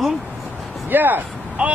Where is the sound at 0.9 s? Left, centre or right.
Right.